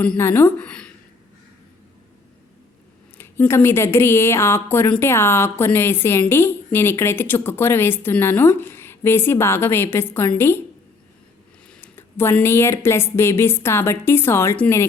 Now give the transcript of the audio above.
వేసుకుంటున్నాను. ఇంకా మీ దగ్గర ఏ ఆకుకూర ఉంటే ఆ ఆకుకూరని వేసేయండి. నేను ఇక్కడైతే చుక్కకూర వేస్తున్నాను. వేసి బాగా వేపేసుకోండి. 1 year plus babies కాబట్టి సాల్ట్ నేను.